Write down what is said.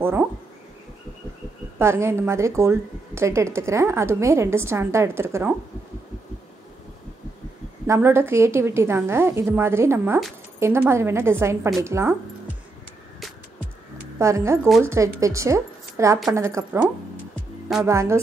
போகிறோம். பாருங்கள், இந்த மாதிரி கோல்டு த்ரெட் எடுத்துக்கிறேன். அதுவுமே 2 ஸ்டாண்ட் தான் எடுத்துருக்குறோம். நம்மளோட க்ரியேட்டிவிட்டி தாங்க. இது மாதிரி நம்ம எந்த மாதிரி வேணால் டிசைன் பண்ணிக்கலாம். பாருங்கள், கோல்டு த்ரெட் வச்சு ரேப் பண்ணதுக்கப்புறம் நம்ம பேங்கிள்ஸ்.